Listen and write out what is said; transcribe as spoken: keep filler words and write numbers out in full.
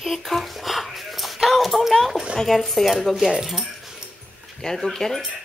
Did it go? Oh, oh no. I gotta, I gotta go get it, huh? Gotta go get it?